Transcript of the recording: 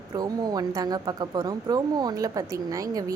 Promo 1 தாங்க பார்க்க போகிறோம். ப்ரோமோ 1ல் பார்த்தீங்கன்னா இங்கே.